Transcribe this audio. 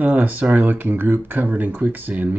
Sorry looking group covered in quicksand.